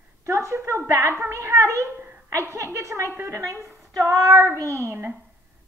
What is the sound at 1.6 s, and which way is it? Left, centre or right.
A woman's voice, right.